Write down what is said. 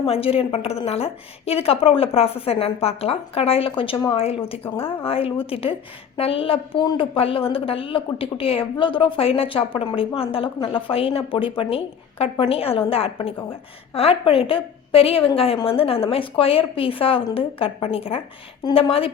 Manchurian பண்ணுறதுனால இதுக்கப்புறம் உள்ள ப்ராசஸ் என்னென்னு பார்க்கலாம். கடாயில் கொஞ்சமாக ஆயில் ஊற்றிக்கோங்க. ஆயில் ஊற்றிட்டு நல்லா பூண்டு பல் வந்து நல்லா குட்டி குட்டியாக எவ்வளோ தூரம் ஃபைனாக சாப்பிட முடியுமோ அந்த அளவுக்கு நல்லா ஃபைனாக பொடி பண்ணி கட் பண்ணி அதில் வந்து ஆட் பண்ணிக்கோங்க. ஆட் பண்ணிவிட்டு பெரிய வெங்காயம் வந்து நான் அந்த மாதிரி ஸ்கொயர் பீஸாக வந்து கட் பண்ணிக்கிறேன். இந்த மாதிரி.